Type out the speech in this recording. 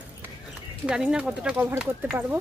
জানি না কতটা কভার করতে পারবো।